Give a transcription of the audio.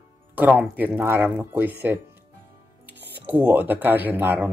Krompir, naravno, koji se skuvao, da kažem, naravno.